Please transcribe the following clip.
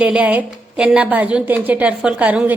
आहेत, त्यांना भाजून त्यांचे टरफल काढून घेतले.